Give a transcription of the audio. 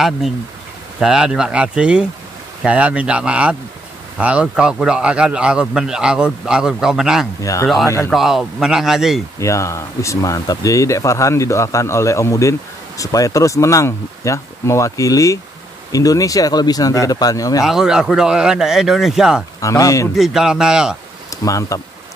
Amin. Saya terima kasih. Saya minta maaf. Harus kau kudoakan, harus kau menang. Ya, kudoakan kau menang lagi. Ya, wis mantap. Jadi Dek Farhan didoakan oleh Om Udin supaya terus menang ya, mewakili Indonesia kalau bisa nanti ke depannya, Om ya. Aku doakan Indonesia. Amin. Tanah putih, tanah merah. Mantap.